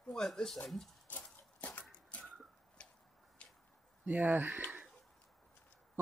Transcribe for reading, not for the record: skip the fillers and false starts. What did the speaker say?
Right at this end. Yeah.